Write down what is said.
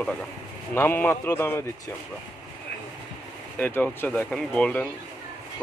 টাকা, নামমাত্র দামে দিচ্ছি আমরা। এটা হচ্ছে দেখেন গোল্ডেন।